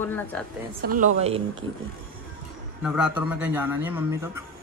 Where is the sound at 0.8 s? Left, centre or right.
Right.